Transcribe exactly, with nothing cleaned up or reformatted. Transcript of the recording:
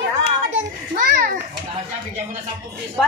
Ma! Bigyan mo na sampung piso.